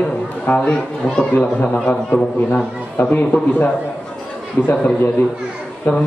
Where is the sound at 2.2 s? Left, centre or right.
Left.